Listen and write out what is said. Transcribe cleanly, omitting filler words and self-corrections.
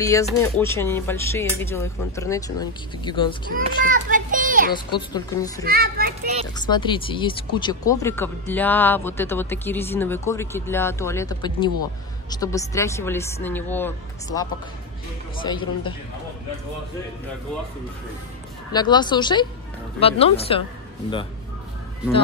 Железные, очень они небольшие. Я видела их в интернете, но они какие-то гигантские вообще. У нас кот столько не срет. Так, смотрите, есть куча ковриков для вот это вот такие резиновые коврики для туалета под него, чтобы стряхивались на него с лапок. Вся ерунда. Для глаз и ушей. Для глаз и ушей? Вот, в одном все? Да.